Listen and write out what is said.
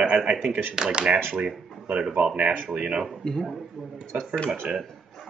I think I should like naturally let it evolve naturally, you know? Mm-hmm. So that's pretty much it.